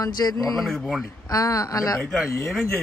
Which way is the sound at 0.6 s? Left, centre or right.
Centre.